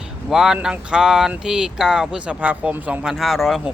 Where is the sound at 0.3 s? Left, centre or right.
Centre.